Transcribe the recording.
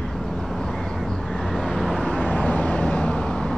(no speech)